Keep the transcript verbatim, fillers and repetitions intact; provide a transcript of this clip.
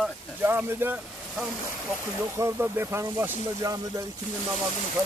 Camide tam yukarıda depanın başında camide ikindi namazını.